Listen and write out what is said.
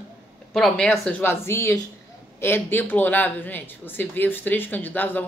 Promessas vazias. É deplorável, gente. Você vê os três candidatos, dá